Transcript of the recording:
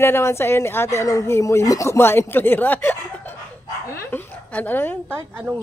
Na naman sa iyo ni ate, anong himoy mo kumain, Clara? Ano yun, Tart? Anong